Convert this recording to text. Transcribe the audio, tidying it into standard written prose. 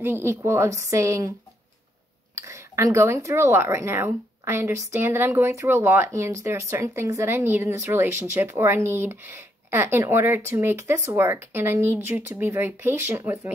The equal of saying, I'm going through a lot right now. I understand that I'm going through a lot, and there are certain things that I need in this relationship, or I need in order to make this work, and I need you to be very patient with me.